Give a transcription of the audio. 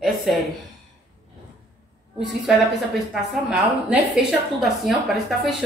É sério. O squeeze faz a pessoa passar mal, né? Fecha tudo assim, ó. Parece que tá fechando.